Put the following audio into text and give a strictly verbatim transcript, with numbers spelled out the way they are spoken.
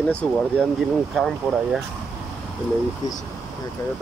Tiene su guardián, tiene un can por allá, el edificio. Acá hay otra.